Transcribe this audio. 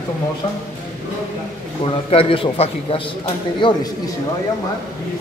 Anastomosan con las cardioesofágicas anteriores y se va a llamar.